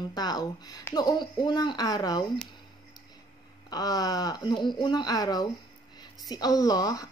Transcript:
Tao. Noong unang araw, si Allah.